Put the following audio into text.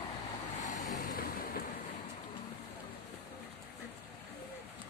(no speech)